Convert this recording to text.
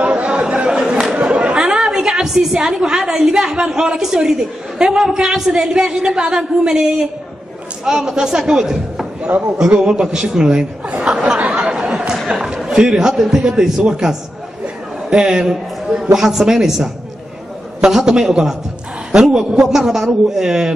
Anaaba iga cabsiisay. Aniga waxaa dhahay libaax baan xoola ka soo riday. Ee waaba kaa cabsadee, libaaxii dhanba adaan kuu maleeye. Ah, ma taasaa ka wada? Ogow, mar baan kashifmi lahayn. Fiiri hadda intay iga dayso warkaas. Waxaad samaynaysaa, bal hadda may ogolaata. Anigu waa kugu ma raba anigu.